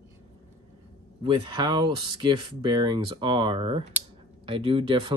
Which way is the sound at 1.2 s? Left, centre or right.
Centre.